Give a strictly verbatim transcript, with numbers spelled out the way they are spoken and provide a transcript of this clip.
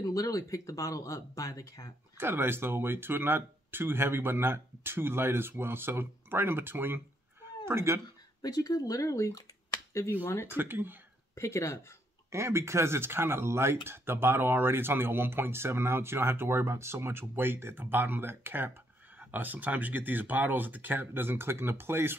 Literally pick the bottle up by the cap. Got a nice little weight to it. Not too heavy, but not too light as well. So right in between. Yeah. Pretty good. But you could literally, if you wanted to, Clicking. pick it up. And because it's kinda light, the bottle already, it's only a one point seven ounce. You don't have to worry about so much weight at the bottom of that cap. Uh, sometimes you get these bottles that the cap doesn't click into place.